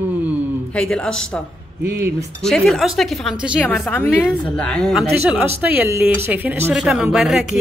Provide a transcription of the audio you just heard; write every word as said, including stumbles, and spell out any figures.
هيدي القشطه. إيه مستوية. شايفي القشطه كيف عم تجي يا مرت عمي؟ عم تجي القشطه يلي شايفين قشرتها من برا.